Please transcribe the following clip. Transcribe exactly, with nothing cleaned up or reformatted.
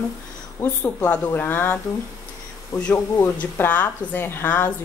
O suplá dourado, o jogo de pratos, né, raso.